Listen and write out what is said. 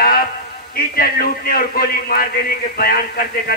इज्जत लूटने और गोली मार देने के बयान करते।